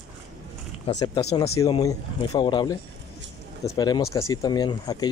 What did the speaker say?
La aceptación ha sido muy, muy favorable. Esperemos que así también aquellos